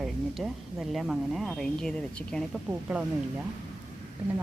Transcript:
കഴിഞ്ഞിട്ട് ഇതെല്ലാം അങ്ങനെ അറേഞ്ച് ചെയ്ത് വെച്ചിരിക്കുകയാണ്. ഇപ്പോൾ പൂക്കളൊന്നുമില്ല. പിന്നെ.